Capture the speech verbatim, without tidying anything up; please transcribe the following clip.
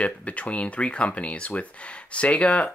Between three companies, with Sega,